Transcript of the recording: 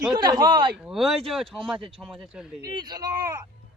কি করে হয়? ওই যে 6 মাসে, 6 মাসে চলতে।